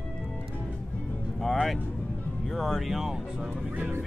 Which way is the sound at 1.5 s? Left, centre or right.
Centre.